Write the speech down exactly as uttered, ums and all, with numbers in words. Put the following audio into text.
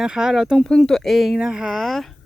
นะคะ เราต้องพึ่งตัวเองนะคะ